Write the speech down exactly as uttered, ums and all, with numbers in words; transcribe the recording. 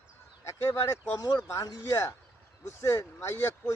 একেবারে কোমর বাঁধিয়া, বুঝছেন, মাইয়া কই।